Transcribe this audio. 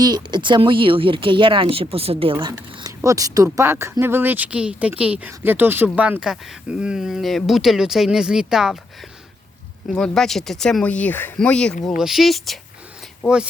І це мої огірки, я раніше посадила. От штурпак невеличкий такий, для того, щоб банка, бутель оцей не злітав. От бачите, це моїх було шість. Ось.